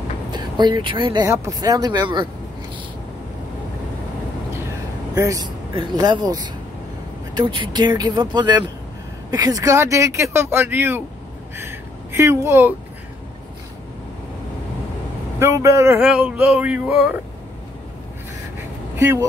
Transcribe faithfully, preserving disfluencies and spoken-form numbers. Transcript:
Or you're trying to help a family member. There's levels. But don't you dare give up on them. Because God didn't give up on you. He won't. No matter how low you are, He will.